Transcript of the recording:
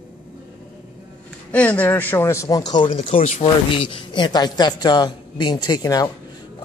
And they're showing us one code, and the code is for the anti-theft being taken out.